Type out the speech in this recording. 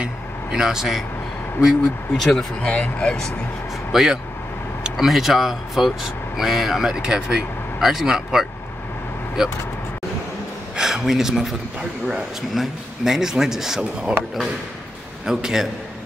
You know what I'm saying? We chilling from home, actually. But yeah, I'm gonna hit y'all folks when I'm at the cafe. I actually when I park. Yep. We in this motherfucking parking garage, my man. Man, this lens is so hard, though. No cap.